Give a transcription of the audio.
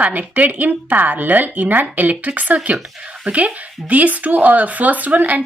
Connected in parallel in an electric circuit. Okay, these two, first one and